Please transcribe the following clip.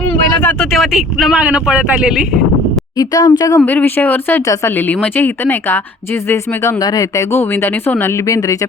मुंबईला जातो तेव्हा ती इकडनं मागणं पळत आलेली. इथं आमच्या गंभीर विषयावर चर्चा चाललेली. म्हणजे इथं नाही का, जिस देश में गंगा रहता है, गोविंद आणि सोनाली बेंद्रेच्या.